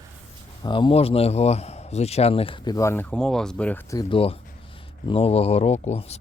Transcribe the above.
Можна його в звичайних підвальних умовах зберегти до нового року.